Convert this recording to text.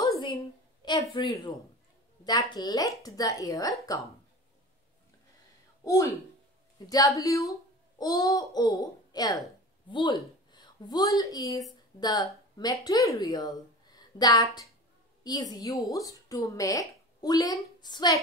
In every room that let the air come. Wool, W-O-O-L, wool. Wool is the material that is used to make woolen sweaters.